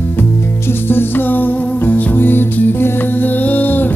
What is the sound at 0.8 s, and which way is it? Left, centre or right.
Music, left.